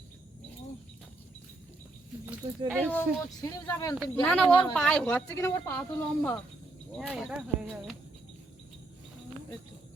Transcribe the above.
জুতো চলে ও ছিঁড়ে যাবেন। না না, ওর পায়ে হচ্ছে কিনা, ওর পা তো লম্বা। হ্যাঁ, এটা হয়ে যাবে।